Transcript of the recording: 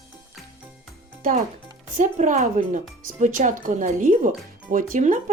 Так, це правильно. Спочатку наліво, потім направо.